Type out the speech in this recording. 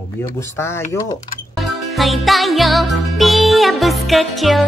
Mobil bus Tayo. Hai Tayo, dia bus kecil.